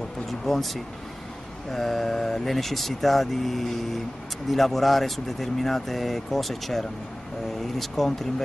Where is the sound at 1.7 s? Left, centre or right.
Centre.